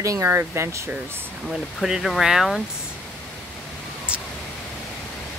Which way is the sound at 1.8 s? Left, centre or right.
Centre.